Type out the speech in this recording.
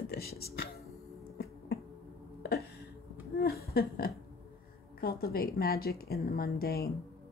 Dishes. Cultivate magic in the mundane.